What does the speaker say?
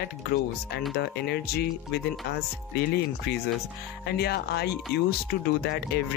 Grows and the energy within us really increases. And yeah, I used to do that every